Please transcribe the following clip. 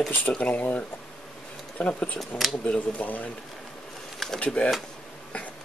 Think it's still gonna work. Kind of puts it in a little bit of a bind. Not too bad.